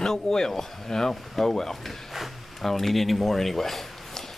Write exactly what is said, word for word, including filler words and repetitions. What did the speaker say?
No oil. No, oh well. I don't need any more anyway.